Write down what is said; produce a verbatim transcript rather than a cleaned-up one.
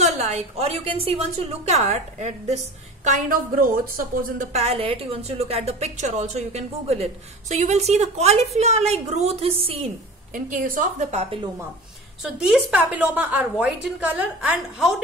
Like, or you can see once you look at, at this kind of growth, suppose in the palate, once you look at the picture also, you can Google it. So you will see the cauliflower like growth is seen in case of the papilloma. So these papilloma are white in color, and how